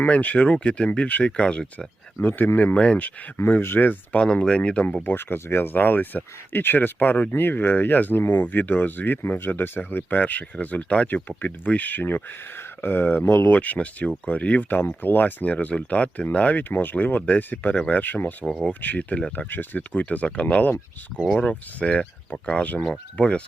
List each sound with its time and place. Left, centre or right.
0.0 s speech: left
2.2 s speech: left
2.7 s speech: left
3.3 s speech: left
4.2 s speech: left
5.0 s speech: left
12.5 s speech: left
13.5 s speech: left
14.7 s speech: left
19.5 s speech: left
19.9 s speech: left